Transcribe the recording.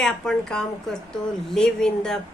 आपण काम करतो, live in the.